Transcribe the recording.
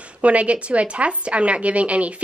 When I get to a test, I'm not giving any